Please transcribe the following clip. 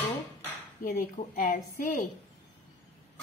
ये देखो ऐसे।